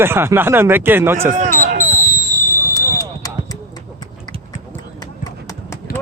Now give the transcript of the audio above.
거야. 나는 몇 개 놓쳤어.